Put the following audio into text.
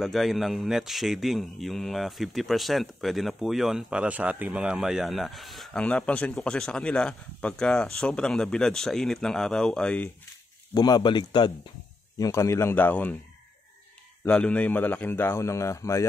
Maglagay ng net shading, yung 50%, pwede na po yon para sa ating mga mayana. Ang napansin ko kasi sa kanila, pagka sobrang nabilad sa init ng araw ay bumabaligtad yung kanilang dahon. Lalo na yung malalaking dahon ng mayana.